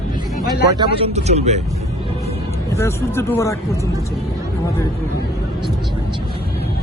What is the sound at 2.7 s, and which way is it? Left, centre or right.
Speech, centre.